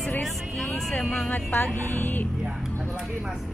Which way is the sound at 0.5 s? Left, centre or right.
Centre.